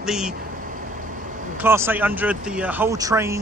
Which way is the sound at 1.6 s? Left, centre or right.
Centre.